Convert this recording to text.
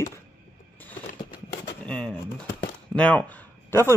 And now, definitely